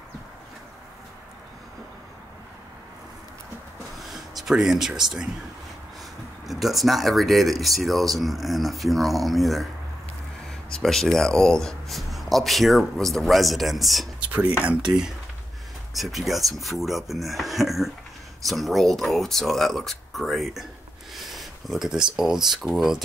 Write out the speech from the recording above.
It's pretty interesting. It's not every day that you see those in a funeral home either, especially that old. Up here was the residence. It's pretty empty, except you got some food up in there, some rolled oats. Oh, that looks great. Look at this old school.